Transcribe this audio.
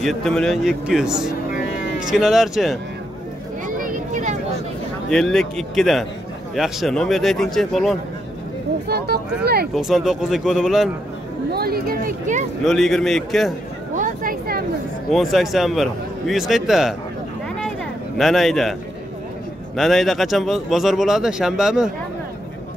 7 million 200. Kichkinalarchi? 52dan bo'ldi. 52dan. Yaxshi, nomerni aytingchi, polvon. 99lik. 99lik kodi bilan. 022. 022. 1081. 1081. Uyingiz qayerda? Nanayda. Nanayda. Nanayda qachon bozor bo'ladi? Shanbami? Shanba.